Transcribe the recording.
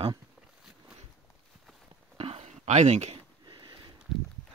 I think.